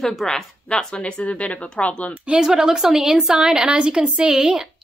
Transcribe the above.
Breath. That's when this is a bit of a problem. Here's what it looks on the inside, and as you can see,